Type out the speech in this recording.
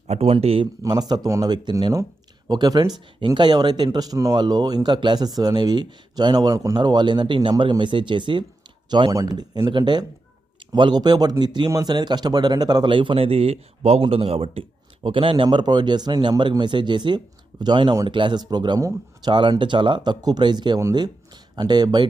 అటువంటి మనస్తత్వం ఉన్న వ్యక్తిని నేను. ఓకే ఫ్రెండ్స్, ఇంకా ఎవరైతే ఇంట్రెస్ట్ ఉన్న వాళ్ళు ఇంకా క్లాసెస్ అనేవి జాయిన్ అవ్వాలనుకుంటున్నారో వాళ్ళు ఏంటంటే ఈ నెంబర్కి మెసేజ్ చేసి జాయిన్ అవ్వండి. ఎందుకంటే వాళ్ళకి ఉపయోగపడుతుంది. 3 మంత్స్ అనేది కష్టపడ్డారంటే తర్వాత లైఫ్ అనేది బాగుంటుంది కాబట్టి. ఓకేనా, నెంబర్ ప్రొవైడ్ చేస్తున్నా, ఈ నెంబర్కి మెసేజ్ చేసి జాయిన్ అవ్వండి. క్లాసెస్ ప్రోగ్రాము చాలా అంటే చాలా తక్కువ ప్రైస్కే ఉంది. అంటే బయట.